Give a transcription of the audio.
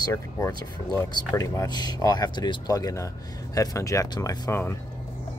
Circuit boards are for looks, pretty much. All I have to do is plug in a headphone jack to my phone.